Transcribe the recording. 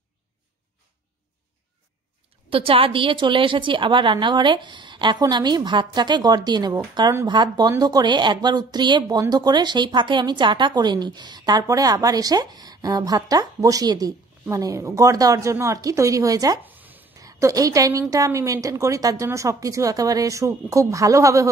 তো চা দিয়ে চলে এসেছি আবার রান্নাঘরে। এখন আমি ভাতটাকে গড় দিয়ে নেব, কারণ ভাত বন্ধ করে একবার উতরিয়ে বন্ধ করে সেই ফাঁকে আমি চাটা করে নিই, তারপরে আবার এসে ভাতটা বসিয়ে দিই, মানে গড় দেওয়ার জন্য আর কি তৈরি হয়ে যায়। তো এই টাইমিংটা আমি মেনটেন করি, তার জন্য সব কিছু একেবারে খুব ভালোভাবে।